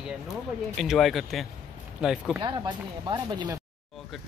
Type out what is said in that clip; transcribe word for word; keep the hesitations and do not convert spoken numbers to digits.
नौ बजे। एंजॉय करते हैं लाइफ को। ग्यारह बज गए, बारह बजे मैं। करते।